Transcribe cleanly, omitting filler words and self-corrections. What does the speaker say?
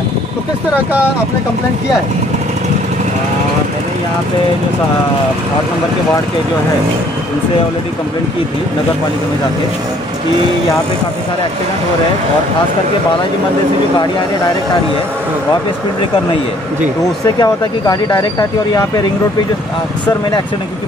तो किस तरह का आपने कंप्लेंट किया है? मैंने यहाँ पे जो 8 नंबर के वार्ड के जो है उनसे ऑलरेडी कंप्लेंट की थी नगर पालिका में जाके कि यहाँ पे काफ़ी सारे एक्सीडेंट हो रहे हैं और ख़ास करके बालाजी मंदिर से जो गाड़ी आ रही है, डायरेक्ट आ रही है, वहाँ पे स्पीड ब्रेकर नहीं है। तो उससे क्या होता है कि गाड़ी डायरेक्ट आती है और यहाँ पे रिंग रोड पे जो अक्सर मैंने एक्सीडेंट, क्योंकि।